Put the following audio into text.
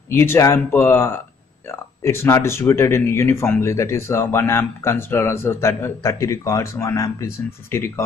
Each amp it's not distributed in uniformly. That is, 1 amp considered as 30 records, 1 amp is in 50 records.